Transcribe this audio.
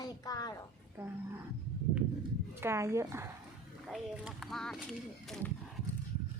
กาเหรอ กา กาเยอะ ก็เยอะมากๆที่เห็นตรง